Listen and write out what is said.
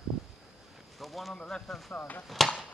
Got one on the left hand side. Huh?